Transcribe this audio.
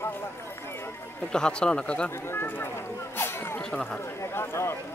একটু হাত ছাড়াও না কাকা, একটু ছাড়া হাত।